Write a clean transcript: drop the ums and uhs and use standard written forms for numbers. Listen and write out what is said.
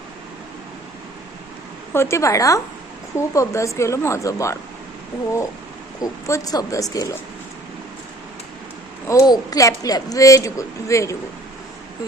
होते बाळा, खूप अभ्यास केलं माझं बाळ. हो, खूपच अभ्यास केलं. ओ, clap clap, very good, very good.